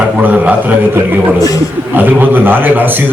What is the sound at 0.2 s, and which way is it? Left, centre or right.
Speech, right.